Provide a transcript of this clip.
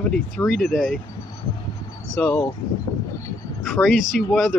73 today. So crazy weather.